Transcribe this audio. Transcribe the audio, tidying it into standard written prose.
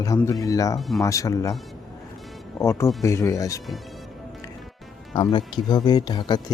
আলহামদুলিল্লাহ, মাশাল্লাহ, অটো বের হয়ে আসবে। আমরা কিভাবে ঢাকা থেকে।